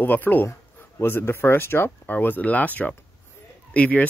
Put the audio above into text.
Overflow? Was it the first drop or was it the last drop? If you're